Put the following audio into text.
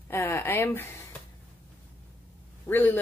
I am really